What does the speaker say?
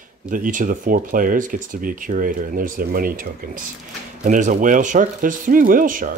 Each of the 4 players gets to be a curator, and there's their money tokens. And there's a whale shark. There's 3 whale sharks.